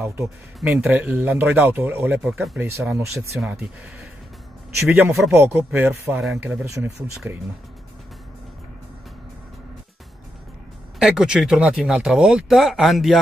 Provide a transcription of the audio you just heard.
Auto, mentre l'Android Auto o l'Apple CarPlay saranno sezionati. Ci vediamo fra poco per fare anche la versione full screen. Eccoci ritornati un'altra volta, andiamo.